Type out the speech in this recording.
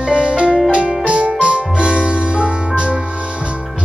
(no speech)